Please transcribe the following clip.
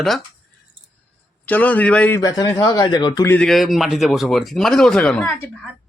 চলো দিদিভাই ব্যথা নেই থাকা গায়ে দেখো তুলি দিকে মাটিতে বসে পড়েছি। মাটিতে বসে কেন? না, আজ ভাত।